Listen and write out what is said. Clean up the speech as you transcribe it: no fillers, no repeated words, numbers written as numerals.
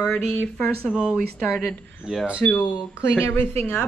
Already, first of all, we started to clean everything up.